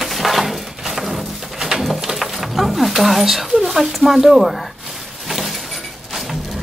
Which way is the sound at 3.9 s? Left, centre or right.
Centre.